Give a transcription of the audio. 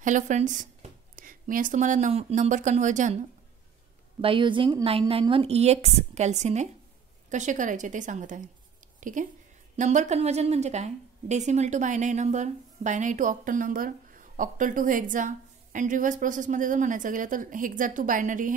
Hello friends, मी आज तुम्हाला number conversion by using 991EX कॅल्सीने कसे करायचे ते सांगत आहे. ठीक आहे. नंबर कन्वर्जन म्हणजे काय? Decimal to binary number, binary to octal number, octal to hexa and reverse प्रोसेसमध्ये जर म्हणायचं गेलं तर hexa to binary.